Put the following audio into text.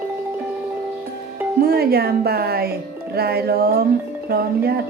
เมื่อยามบ่ายรายล้อมพร้อมญาติ